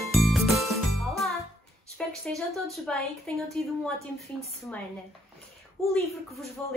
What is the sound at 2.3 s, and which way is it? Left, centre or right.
A woman's voice, centre.